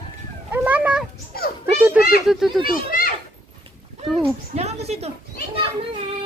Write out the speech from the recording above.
Mana? Tuh, tuh, tuh, tuh, tuh, tuh, tuh. Tuh. Jangan ke situ.